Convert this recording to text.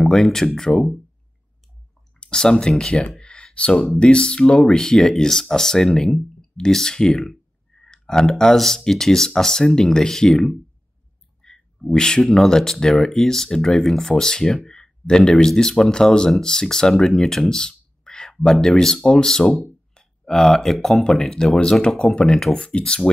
I'm going to draw something here. So this lorry here is ascending this hill, and as it is ascending the hill, we should know that there is a driving force here. Then there is this 1,600 newtons, but there is also a component, the horizontal component of its weight.